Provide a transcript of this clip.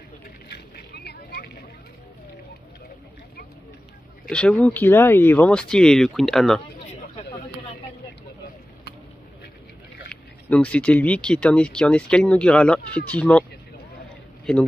J'avoue qu'il est vraiment stylé le Queen Anne. Donc c'était lui qui est en escale inaugurale, hein, effectivement. Et donc